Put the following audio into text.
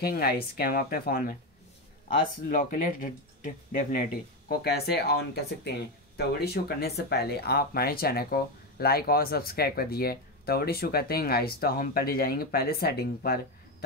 देखेंगे गाइस कि हम अपने फ़ोन में आज लोकेलिटी डेफिनेटली को कैसे ऑन कर सकते हैं। तो वीडियो शुरू करने से पहले आप हमारे चैनल को लाइक और सब्सक्राइब कर दिए। तो वीडियो शुरू करते हैं गाइस। तो हम पहले जाएंगे पहले सेटिंग पर।